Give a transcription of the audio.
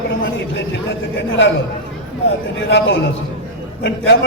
प्रमाणे इथल्या जिल्ह्याचं त्यांनी राबवलं, पण त्यामुळे.